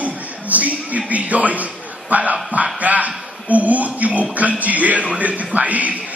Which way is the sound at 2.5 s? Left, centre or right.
Right.